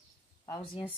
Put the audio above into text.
Pauzinha.